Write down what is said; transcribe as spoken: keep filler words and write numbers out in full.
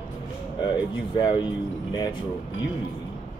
Uh, if you value natural beauty,